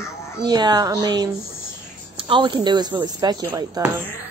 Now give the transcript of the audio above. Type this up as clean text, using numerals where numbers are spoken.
Yeah, I mean, all we can do is really speculate, though.